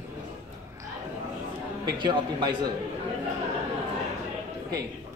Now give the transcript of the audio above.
Picture optimizer. Okay.